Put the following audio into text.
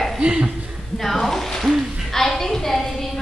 No. I think that maybe.